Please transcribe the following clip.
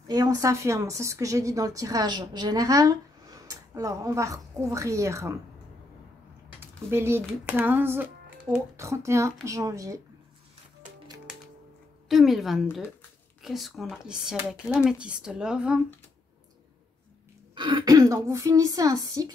Et on s'affirme, c'est ce que j'ai dit dans le tirage général. Alors, on va recouvrir Bélier du 15 au 31 janvier 2022. Qu'est-ce qu'on a ici avec l'améthyste Love? Donc, vous finissez un cycle.